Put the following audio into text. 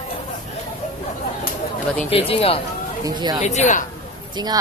要不要进去？可以进啊！进去啊！可以进啊！进啊！